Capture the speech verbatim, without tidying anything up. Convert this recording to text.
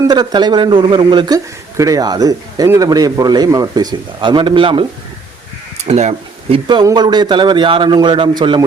தலைவர் என்று ஒருவர் உங்களுக்கு கிடையாது என்கிற விடய பொருளையும் அவர் பேசியிருந்தார். அது மட்டும் இல்லாமல் இந்த இப்போ உங்களுடைய தலைவர் யார் என்று உங்களிடம் சொல்ல.